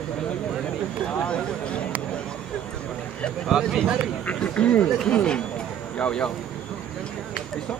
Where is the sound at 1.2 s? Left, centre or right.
Left.